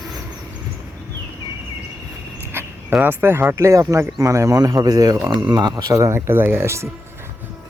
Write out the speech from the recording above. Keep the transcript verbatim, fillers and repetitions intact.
রাস্তায় হাঁটলেই আপনাকে মানে মনে হবে যে না, অসাধারণ একটা জায়গায় আসছি।